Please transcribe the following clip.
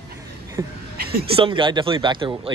Some guy definitely back there,